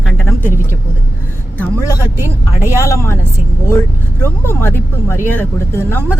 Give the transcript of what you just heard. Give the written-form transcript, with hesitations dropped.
கண்டனம் தெரிவிக்க போகுது. தமிழகத்தின் அடையாளமான செங்கோல் ரொம்ப மதிப்பு மரியாதை கொடுத்து நம்ம.